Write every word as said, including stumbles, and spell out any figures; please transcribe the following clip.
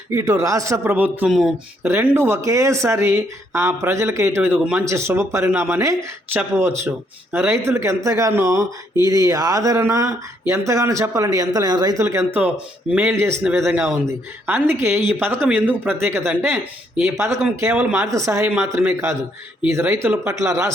ఇటు రాష్ట్ర ప్రభుత్వము రెండు ఒకేసారి ఆ ప్రజలకి ఇటు ఇది ఒక మంచి శుభ పరిణామనే చెప్పవచ్చు. రైతులకు ఎంతగానో ఇది ఆదరణ, ఎంతగానో చెప్పాలంటే ఎంత రైతులకు ఎంతో మేలు చేసిన విధంగా ఉంది. అందుకే ఈ పథకం ఎందుకు ప్రత్యేకత అంటే, ఈ పథకం కేవలం ఆర్థిక సహాయం మాత్రమే కాదు, ఇది రైతుల పట్ల రాష్ట్ర.